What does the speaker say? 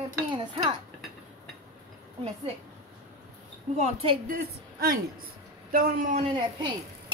That pan is hot. Let me see. We're going to take this onions, throw them on in that pan.